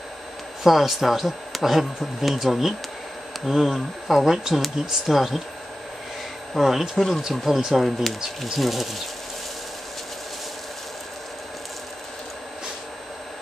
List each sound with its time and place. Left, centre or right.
0.7 s speech: centre
6.5 s speech: centre